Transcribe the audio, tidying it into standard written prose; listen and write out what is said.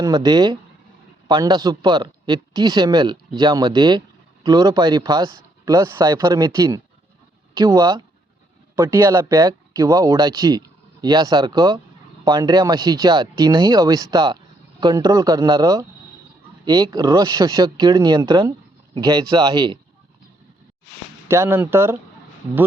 मध्ये पांडा सुपर हे 30 ml, ज्यामध्ये क्लोरोपायरिफास प्लस सायफरमेथिन किंवा पटियाला पॅक किंवा ओडाची यासारखं पांढऱ्या माशीच्या तीनही अवस्था कंट्रोल करणारं एक रसशोषक कीड नियंत्रण घ्यायचं आहे. त्यानंतर.